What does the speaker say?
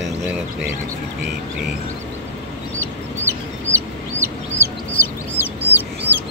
A little bit if you need be.